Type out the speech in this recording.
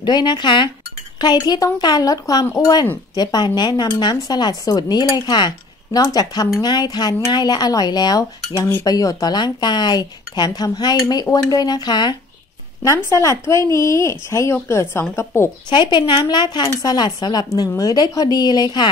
ด้วยนะคะ ใครที่ต้องการลดความอ้วน เจ๊ปานแนะนำน้ำสลัดสูตรนี้เลยค่ะ นอกจากทำง่ายทานง่ายและอร่อยแล้ว ยังมีประโยชน์ต่อร่างกาย แถมทำให้ไม่อ้วนด้วยนะคะ น้ำสลัดถ้วยนี้ใช้โยเกิร์ต 2 กระปุก ใช้เป็นน้ำราดทานสลัดสำหรับ 1 มื้อได้พอดีเลยค่ะ